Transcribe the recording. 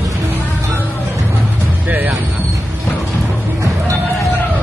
这样啊。